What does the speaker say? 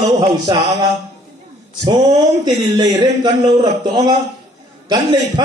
Lo hausa anga chhung tinin lei rem kan lo rap tawh anga kan neih.